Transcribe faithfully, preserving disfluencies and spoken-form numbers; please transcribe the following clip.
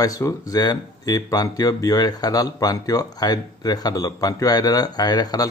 পাইছোঁ যে এই প্ৰান্তীয় ব্যয় ৰেখাডাল প্ৰান্তীয় আয় ৰেখাডালক, প্ৰান্তীয় আয় আয় ৰেখাডাল।